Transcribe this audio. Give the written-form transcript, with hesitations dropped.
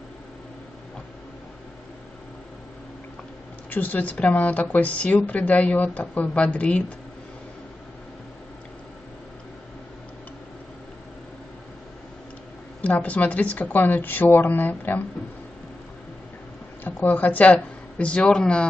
Чувствуется, прямо оно такой сил придает, такой бодрит. Да, посмотрите, какое оно черное прям. Такое, хотя зерна.